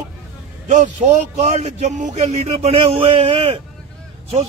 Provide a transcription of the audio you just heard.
जो so called Jammu के leader बने हुए हैं।